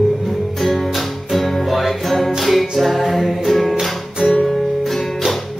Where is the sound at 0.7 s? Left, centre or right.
Centre.